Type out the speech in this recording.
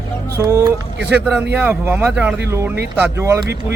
سو کسے طرح دیاں افواہاں چ آؤن دی لوڑ نہیں۔ تاجووال وی پوری۔